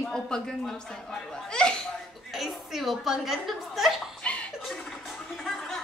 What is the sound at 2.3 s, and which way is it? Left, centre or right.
Chuckle, centre.